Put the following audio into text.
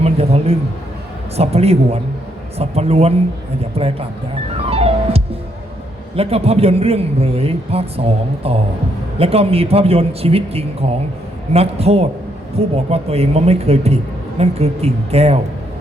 มันจะทะลึ่ง สัพพลี่หวน สัพพล้วนอย่าแปลกลับนะ แล้วก็ภาพยนตร์เรื่องเหรยภาค2ต่อ แล้วก็มีภาพยนตร์ชีวิตจริงของนักโทษ ผู้บอกว่าตัวเองว่าไม่เคยผิด นั่นคือกิ่งแก้ว